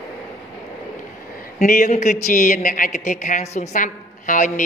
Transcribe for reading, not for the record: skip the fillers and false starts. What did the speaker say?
នាងគឺជាអ្នកឯកទេសខាងសួនសត្វហើយ។